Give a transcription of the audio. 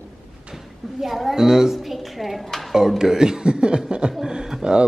Yeah, let me just pick her up. Okay. I